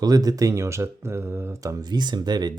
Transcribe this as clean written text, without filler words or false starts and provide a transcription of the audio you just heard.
Коли дитині вже там 8, 9,